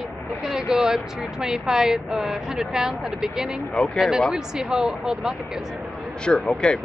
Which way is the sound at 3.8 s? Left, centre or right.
Centre.